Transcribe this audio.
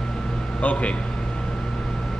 Okay.